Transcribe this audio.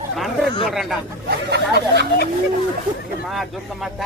மந்திரம் சொல்றேன்டா. அம்மா துர்க்கம்மா.